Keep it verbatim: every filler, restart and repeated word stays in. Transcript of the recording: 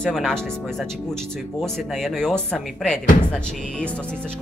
Evo, našli smo znači kućicu i posjed na jednoj osami, predivno, znači isto sisačko.